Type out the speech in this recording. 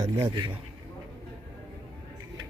Ganda, di ba?